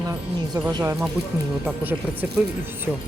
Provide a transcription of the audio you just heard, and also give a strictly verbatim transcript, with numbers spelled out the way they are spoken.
Ні, заважає, мабуть, ні. Отак уже прицепив і все.